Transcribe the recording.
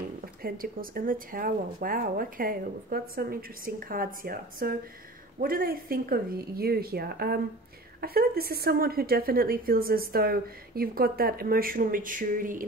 Of Pentacles and the Tower. Wow, okay, we've got some interesting cards here. So what do they think of you here? I feel like this is someone who definitely feels as though you've got that emotional maturity.